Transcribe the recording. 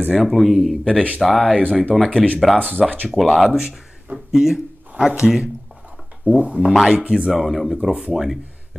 Exemplo, em pedestais ou então naqueles braços articulados. E aqui o miczão, né, o microfone.